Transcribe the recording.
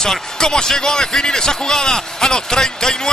Cómo llegó a definir esa jugada a los 39.